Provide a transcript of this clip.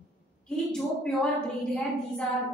कि जो pure breed है, these are.